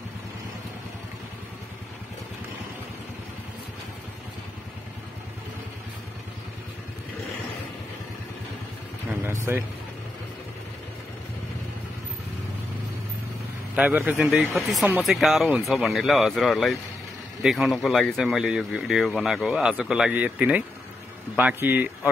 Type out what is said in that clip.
हेर्नुहोस् है, ड्राइभरको जिन्दगी कतिसम्म चाहिँ गाह्रो हुन्छ भन्नेलाई हजुरहरूलाई देखाउनको लागि चाहिँ मैले यो भिडियो बनाएको हो। आजको लागि यति नै, बाँकी।